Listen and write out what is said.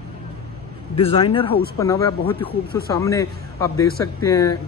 Designer house बना हुआ है, बहुत ही खूबसूरत। सामने आप देख सकते हैं।